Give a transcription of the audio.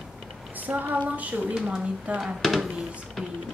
So how long should we monitor until we